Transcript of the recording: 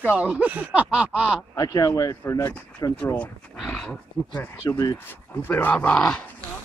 Go. I can't wait for next control. Super. She'll be super baba.